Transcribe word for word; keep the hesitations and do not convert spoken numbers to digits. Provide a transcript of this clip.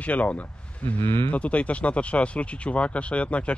Zielone. Mhm. To tutaj też na to trzeba zwrócić uwagę, że jednak jak